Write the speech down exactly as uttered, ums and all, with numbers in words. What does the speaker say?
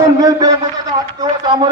मी बेमुदत आठ दिवस आमरण.